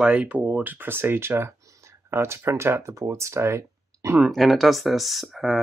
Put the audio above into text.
Playboard procedure to print out the board state. And it does this.